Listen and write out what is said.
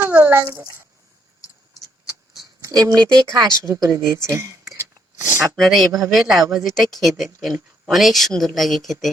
এমনিতেই খাওয়া শুরু করে দিয়েছে। আপনারা এভাবে লাউ ভাজিটা খেয়ে দেখবেন, অনেক সুন্দর লাগে খেতে।